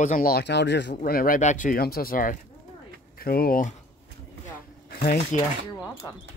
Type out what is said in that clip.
Was unlocked. I'll just run it right back to you. I'm so sorry. No worries. Cool. There you go. Thank you. You're welcome.